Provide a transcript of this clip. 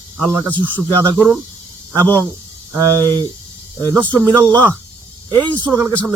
আল্লাহর কাছে শুকরিয়া আদায় করুন এবং এই নসরুম মিনাল্লাহ এই স্লোগানকে সামনে।